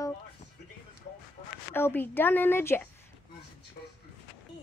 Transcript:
It'll be done in a jiff.